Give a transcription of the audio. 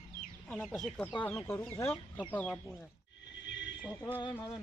અને પછી કપાસનું કરવું છે, કપા વાપવું છે. છોકરો હવે મારો.